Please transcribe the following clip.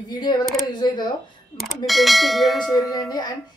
ఈ వీడియో ఎవరికైతే యూజ్ అవుతుందో మీ ఫ్రెండ్స్కి వీడియోని షేర్ చేయండి. అండ్.